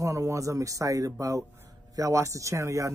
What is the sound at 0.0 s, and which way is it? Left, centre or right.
Speech, right.